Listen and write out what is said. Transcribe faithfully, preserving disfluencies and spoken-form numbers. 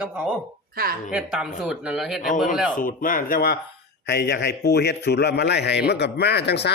กับเขา ค่ะ เฮ็ดตามสูตรนั่นละเฮ็ดให้ เอา เบิ่งแล้ว สูตรมาแต่ว่าให้อยากให้ปูเฮ็ดสูตรร้อยมาไล่ให้มันก็มาจังซ